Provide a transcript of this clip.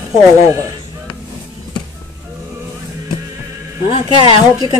Pull over. Okay, I hope you can.